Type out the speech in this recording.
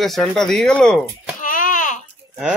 Santa দিয়ে গেল? হ্যাঁ। হ্যাঁ।